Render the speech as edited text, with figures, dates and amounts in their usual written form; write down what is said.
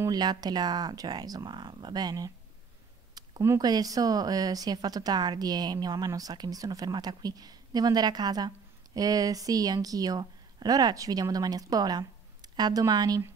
Nulla te la, cioè, insomma, va bene. Comunque adesso si è fatto tardi e mia mamma non sa che mi sono fermata qui. Devo andare a casa. Sì, anch'io. Allora ci vediamo domani a scuola. A domani.